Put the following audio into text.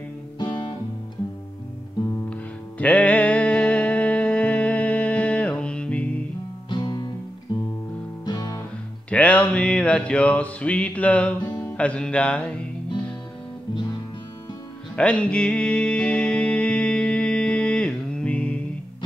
Tell me, tell me that your sweet love hasn't died, and give me.